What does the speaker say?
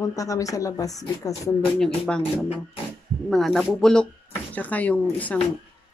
Punta kami sa labas because nandun yung ibang ano, mga nabubulok. Tsaka yung isang